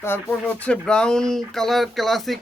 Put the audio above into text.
তারপর হচ্ছে brown colour classic.